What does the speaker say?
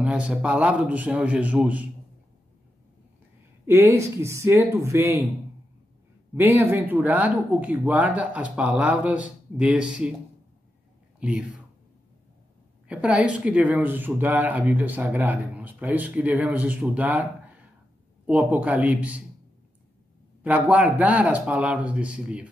Essa é a palavra do Senhor Jesus. Eis que cedo venho. Bem-aventurado o que guarda as palavras desse livro. É para isso que devemos estudar a Bíblia Sagrada, irmãos. Para isso que devemos estudar o Apocalipse. Para guardar as palavras desse livro.